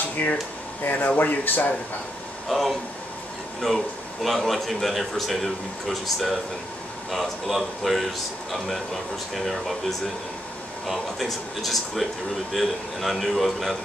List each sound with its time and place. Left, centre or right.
0.2 s speech: left
0.8 s speech: left
2.4 s a man's voice: centre